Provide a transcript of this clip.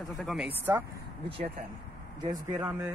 Do tego miejsca, gdzie zbieramy.